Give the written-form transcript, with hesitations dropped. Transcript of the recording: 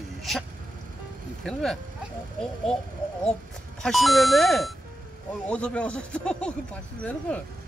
샥 이렇게 하는 거야. 팔씨름했네. 어디서 배워서 또 그 팔씨름 하는 걸.